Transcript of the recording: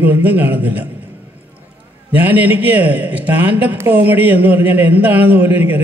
ഒന്നും കാണത്തില്ല. എനിക്ക് സ്റ്റാൻഡപ്പ് കോമഡി എന്ന് പറഞ്ഞാൽ എന്താണെന്ന് പോലും എനിക്കറിയില്ല.